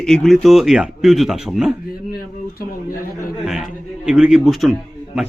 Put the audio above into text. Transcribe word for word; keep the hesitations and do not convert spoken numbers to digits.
এগুলি তো ইয়া পিউ জুতা সব না? হ্যাঁ, এগুলি কি বুস্টন?